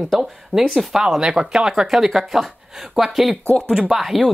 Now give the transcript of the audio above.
Então, nem se fala, né? Com aquele corpo de barril.